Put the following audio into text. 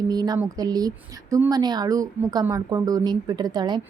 ಮೀನಾ ಮುಖದಲ್ಲಿ ತುಂಬಾ ಅಳು ಮುಖ ಮಾಡಿಕೊಂಡು ನಿಂತ್ಬಿಟ್ಟಿರ್ತಾಳೆ.